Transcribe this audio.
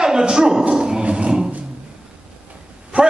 The truth.